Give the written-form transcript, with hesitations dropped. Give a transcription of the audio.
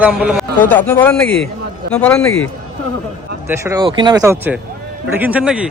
দাম বললাম। কত আপনি বলেন নাকি? আপনি বলেন নাকি? 150 টাকা। ও কিনা বেচা হচ্ছে, ওটা কিনছেন নাকি?